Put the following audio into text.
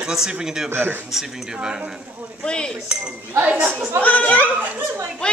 Let's see if we can do it better. Let's see if we can do it better than that. Wait. Wait.